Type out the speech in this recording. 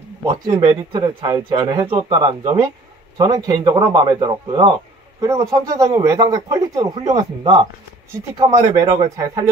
멋진 메리트를 잘 재현을 해주었다라는 점이 저는 개인적으로 마음에 들었고요. 그리고 전체적인 외장재 퀄리티도 훌륭했습니다. GT카만의 매력을 잘 살려.